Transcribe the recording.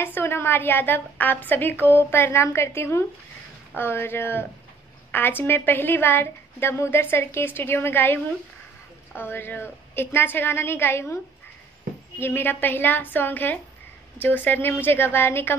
मैं सोनम आर यादव आप सभी को प्रणाम करती हूँ। और आज मैं पहली बार दामोदर सर के स्टूडियो में गाई हूँ और इतना अच्छा गाना नहीं गाई हूँ। ये मेरा पहला सॉन्ग है जो सर ने मुझे गवाने का।